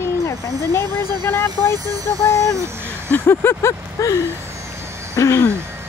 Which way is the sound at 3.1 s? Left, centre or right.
Left.